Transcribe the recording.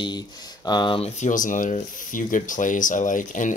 It fuels another few good plays I like. And